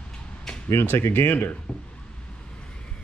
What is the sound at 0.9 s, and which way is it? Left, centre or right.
Speech, left.